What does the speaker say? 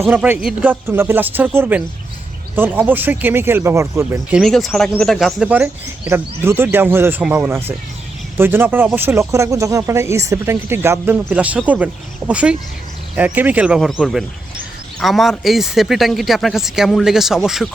যখন আপনারা ইট গাঁথবেন বা প্লাস্টার করবেন তখন অবশ্যই কেমিক্যাল ব্যবহার করবেন। কেমিক্যাল ছাড়া কিন্তু এটা গাঁথলে পারে এটা দ্রুতই ড্যাম হয়ে যাওয়ার সম্ভাবনা আছে। তো এই জন্য আপনারা অবশ্যই লক্ষ্য রাখবেন, যখন আপনারা এই সেপটিক ট্যাঙ্কিটি গাঁথবেন বা প্লাস্টার করবেন অবশ্যই কেমিক্যাল ব্যবহার করবেন। আমার এই সেপটিক ট্যাঙ্কিটি আপনার কাছে কেমন লেগেছে অবশ্যই।